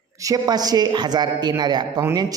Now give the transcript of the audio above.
500 हजार येणाऱ्या पाहुण्यांची.